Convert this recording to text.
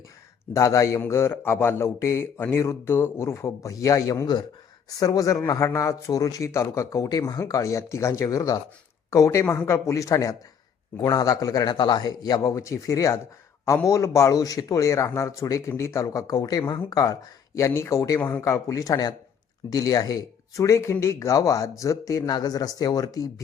दादा यमगर, आबा लवटे, अनिरुद्ध उर्फ भैया यमगर, सर्वजण राहणार चोरोची, तालुका कवठे महांकाळ या तिघांच्या विरोधात कवठे महांकाळ पोलीस ठाण्यात गुन्हा दाखल करण्यात आला आहे. याबाबतची फिर्याद अमोल बाळू शितोळे, राहणार चुडेखिंडी, तालुका कवठे महांकाळ यांनी कवठे महांकाळ पोलीस ठाण्यात दिली आहे. चुडेखिंडी गावात जत ते नागज रस्त्यावरती.